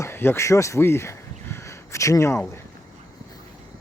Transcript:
Як щось ви вчиняли.